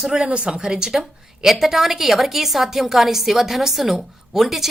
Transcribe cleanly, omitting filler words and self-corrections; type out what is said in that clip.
అసురులను సంహరించటం, ఎత్తటానికి ఎవరికీ సాధ్యం కాని శివధనుస్సును ఒంటి.